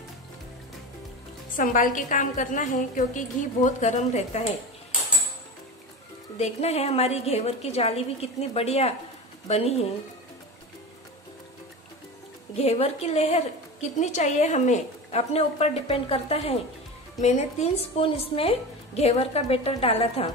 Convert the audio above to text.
संभाल के काम करना है क्योंकि घी बहुत गर्म रहता है। देखना है हमारी घेवर की जाली भी कितनी बढ़िया बनी है। घेवर की लहर कितनी चाहिए हमें अपने ऊपर डिपेंड करता है। मैंने 3 स्पून इसमें घेवर का बैटर डाला था।